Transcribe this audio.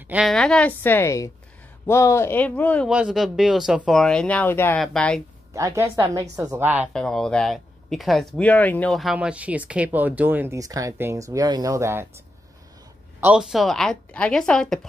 And I gotta say, well, it really was a good video so far, and now that, but I guess that makes us laugh and all that, because we already know how much he is capable of doing these kind of things. We already know that. Also, I guess I like the